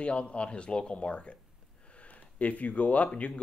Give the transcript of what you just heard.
On his local market. If you go up, and you can go